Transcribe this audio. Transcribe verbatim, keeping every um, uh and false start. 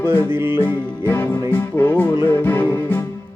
என்னை போலவே.